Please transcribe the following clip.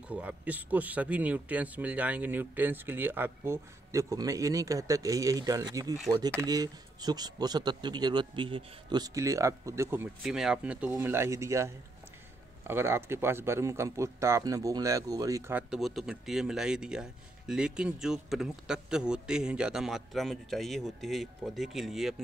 देखो आप इसको सभी न्यूट्रिएंट्स मिल जाएंगे। न्यूट्रिएंट्स के लिए आपको देखो, मैं ये नहीं कहता कि यही यही डालना, क्योंकि पौधे के लिए सूक्ष्म पोषक तत्वों की ज़रूरत भी है। तो उसके लिए आपको देखो मिट्टी में आपने तो वो मिला ही दिया है। अगर आपके पास वर्मी कंपोस्ट था, आपने वो मिलाया, गोबर की खाद, तो वो तो मिट्टी में मिला ही दिया है। लेकिन जो प्रमुख तत्व होते हैं ज़्यादा मात्रा में जो चाहिए होते हैं एक पौधे के लिए अपने।